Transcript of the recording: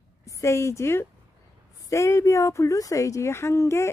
세이지, 셀비아 블루 세이지 한 개